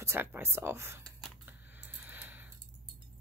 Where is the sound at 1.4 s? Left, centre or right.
Right.